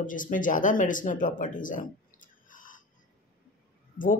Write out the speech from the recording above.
जिसमें ज़्यादा medicinal properties हैं वो।